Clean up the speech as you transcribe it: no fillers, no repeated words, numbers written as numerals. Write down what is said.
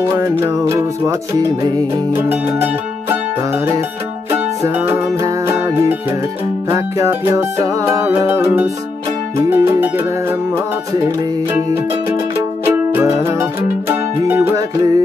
One knows what you mean. But if somehow you could pack up your sorrows, you give them all to me. Well, you would lose.